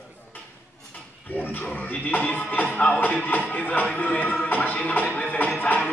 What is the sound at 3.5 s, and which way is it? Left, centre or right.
Music, left.